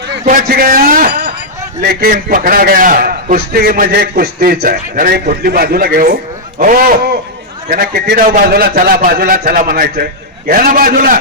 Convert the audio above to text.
बच गया लेकिन पकडा गया. कुस्ती म्हणजे कुस्तीच आहे. जरा एक कुठली बाजूला घेऊ हो. त्यांना किती डाव बाजूला चला, बाजूला चला म्हणायचं. घ्या ना बाजूला.